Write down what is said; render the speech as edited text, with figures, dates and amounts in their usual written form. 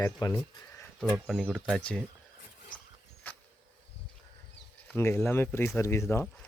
Back பண்ணி load பண்ணி கொடுத்தாச்சு. இங்கே எல்லாமே ஃப்ரீ சர்வீஸ் தான்.